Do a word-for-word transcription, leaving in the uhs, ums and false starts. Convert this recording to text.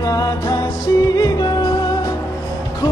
私が。